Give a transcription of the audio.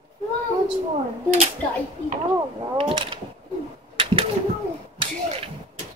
Which one? The sky. I don't know. No.